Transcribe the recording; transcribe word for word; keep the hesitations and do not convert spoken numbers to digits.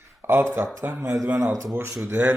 Alt katta merdiven altı boşluğu değerli.